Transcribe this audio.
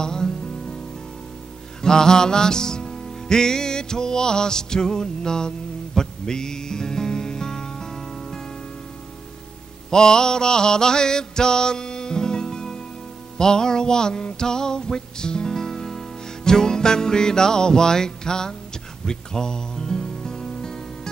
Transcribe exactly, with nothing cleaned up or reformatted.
Alas, it was to none but me. For all I've done, for want of wit, to memory now I can't recall.